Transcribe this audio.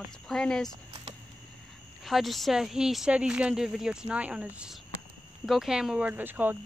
The plan is, I just said, he said he's gonna do a video tonight on his GoCam or whatever it's called.